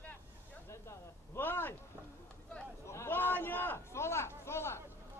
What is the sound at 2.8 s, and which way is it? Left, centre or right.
A man's voice, left.